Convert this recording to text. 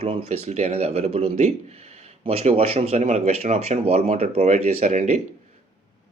Loan facility అనేది available ఉంది. Mostly washrooms అని మనకు western option wall mounted provide చేశారండి.